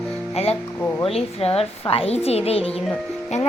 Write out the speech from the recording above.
നല്ല cauliflower fry ചെയ്തിരിക്കുന്നു. ഞങ്ങൾ.